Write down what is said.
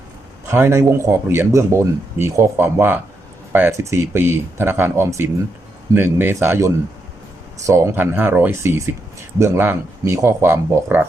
ภายในวงขอบเหรียญเบื้องบนมีข้อความว่า 84 ปี ธนาคารออมสิน 1 เมษายน 2540 เบื้องล่างมีข้อความบอกรา